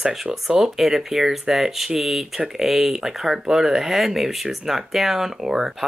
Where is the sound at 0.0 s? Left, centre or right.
Centre.